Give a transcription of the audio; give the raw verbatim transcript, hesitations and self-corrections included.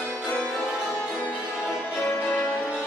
(no speech)